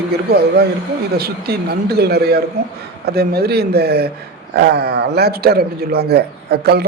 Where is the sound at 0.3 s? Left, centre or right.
Right.